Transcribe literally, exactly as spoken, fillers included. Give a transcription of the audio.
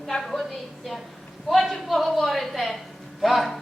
Так годиться. Потім поговорите. Так.